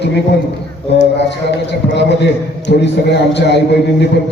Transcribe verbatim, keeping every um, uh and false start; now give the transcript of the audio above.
तुम्ही पण अ, राजकारणाच्या फळामध्ये थोडी सगळ्या आमच्या आई बहिणींनी पण.